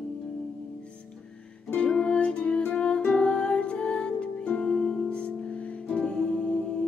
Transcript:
Joy to the heart and peace.